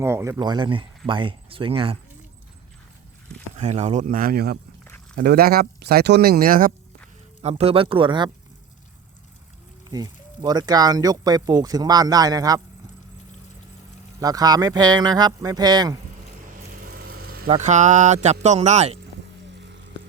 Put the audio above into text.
งอกเรียบร้อยแล้วนี่ใบสวยงาม ให้เรารดน้ำอยู่ครับ มาดูได้ครับ สายทนหนึ่งเหนือครับ อำเภอบ้านกรวดครับ นี่บริการยกไปปลูกถึงบ้านได้นะครับ ราคาไม่แพงนะครับ ไม่แพง ราคาจับต้องได้